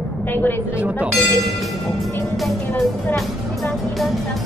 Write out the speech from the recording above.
第5レースの一番手です。進入体系は内から1番、2番、3。